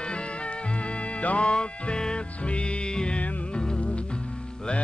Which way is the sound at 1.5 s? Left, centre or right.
Left.